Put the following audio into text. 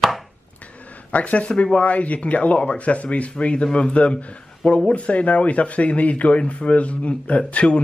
Accessory wise, you can get a lot of accessories for either of them. What I would say now is I've seen these going for as